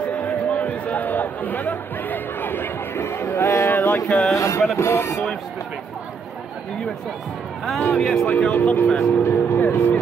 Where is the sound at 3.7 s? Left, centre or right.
Left.